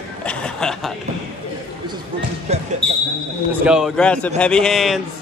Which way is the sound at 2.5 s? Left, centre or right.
Centre.